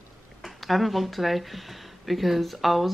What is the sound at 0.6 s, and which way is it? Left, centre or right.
Speech, centre.